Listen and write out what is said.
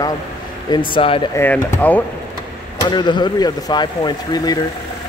Inside and out. Under the hood, we have the 5.3 liter